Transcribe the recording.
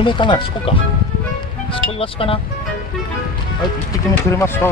メかな、シコか。シコイワシかな。はい、1匹目釣れました。